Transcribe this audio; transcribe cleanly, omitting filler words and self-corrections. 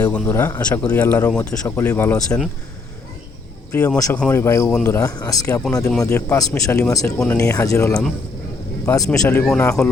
বন্ধুরা, আশা করি আল্লাহর রহমতে সকলেই ভালো আছেন। প্রিয় মৎস্য খামারি ভাই ও বন্ধুরা, আজকে আপনাদের মধ্যে পাঁচ মিশালি মাছের পোনা নিয়ে হাজির হলাম। পাঁচ মিশালি পোনা হলো।